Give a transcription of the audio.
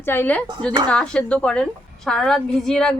চাইলে যদি না সেদ্ধ করেন সারা রাত ভিজিয়ে রাখবেন।